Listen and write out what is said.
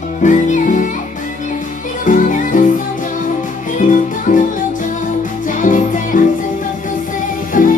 이거 보면 웃어줘. 그리고 또 눌러줘. 저 밑에.